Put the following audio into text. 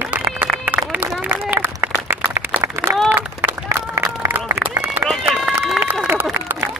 森頑張れ。